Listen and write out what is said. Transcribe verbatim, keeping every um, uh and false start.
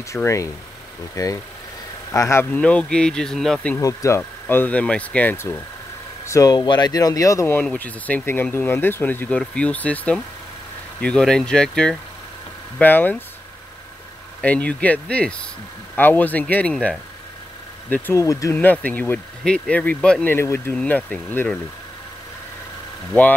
Terrain, okay? I have no gauges, nothing hooked up other than my scan tool. So what I did on the other one, which is the same thing I'm doing on this one, is you go to fuel system, you go to injector balance, and you get this. I wasn't getting that. The tool would do nothing. You would hit every button and it would do nothing, literally. Why?